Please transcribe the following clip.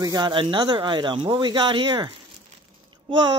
We got another item. What we got here? Whoa!